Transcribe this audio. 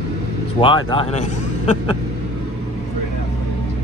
It's wide, that, isn't it?